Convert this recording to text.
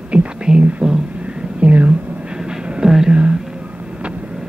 It's painful, you know, but.